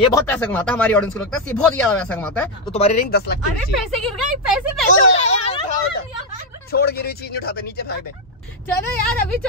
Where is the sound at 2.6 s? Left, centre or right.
Left.